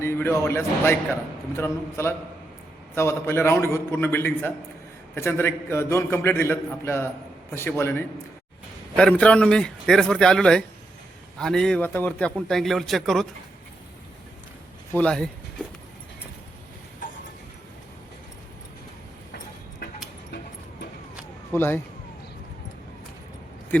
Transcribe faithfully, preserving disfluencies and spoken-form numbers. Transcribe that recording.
आणि व्हिडिओ आवडल्यास लाईक करा. तर मित्रांनो, चला जाऊ आता पहिले राऊंड घेऊ पूर्ण बिल्डिंगचा. त्याच्यानंतर एक अ, दोन कंप्लेंट दिल्यात आपल्या फशीवाल्याने. तर मित्रांनो, मी टेरेसवरती आलेलो आहे आणि आता वरती आपण tank level check करूत. फुल आहे. फुल आहे. तीन.